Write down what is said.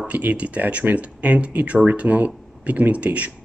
RPE detachment, and intraretinal pigmentation.